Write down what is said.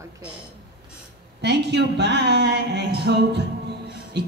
Okay. Thank you. Bye. I hope.